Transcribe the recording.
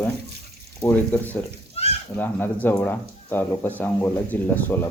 Kolekar sir, राहणार जवळा, तालुका सांगोला, जिल्हा सोलापूर.